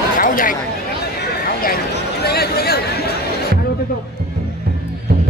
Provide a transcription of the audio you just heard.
6 giây. 6 giây. Hai đô tiếp tục.